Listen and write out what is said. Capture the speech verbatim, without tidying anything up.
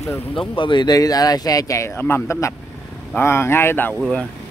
Đường cũng đúng, bởi vì đi đây xe chạy ầm ầm tấp nập đó, ngay đầu.